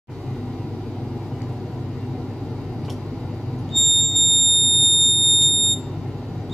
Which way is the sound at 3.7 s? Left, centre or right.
Centre.